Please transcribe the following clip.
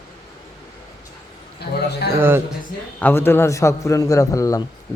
আবু তালহার শখ পূরণ করে ফেললাম।